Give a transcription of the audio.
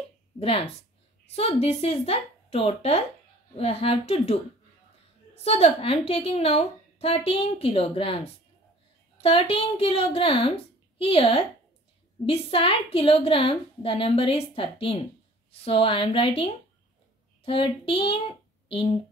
Grams. So this is the total we have to do. So I am taking now 13 kilograms. 13 kilograms, here beside kilogram the number is 13. So I am writing 13 into